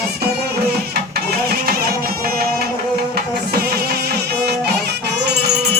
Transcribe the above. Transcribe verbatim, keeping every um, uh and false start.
అస్తు.